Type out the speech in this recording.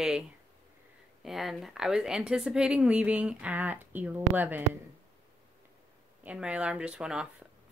And I was anticipating leaving at 11. And my alarm just went off.